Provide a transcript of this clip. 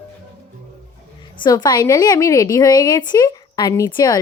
So finally আমি ready হয়ে গেছি আর নিচে।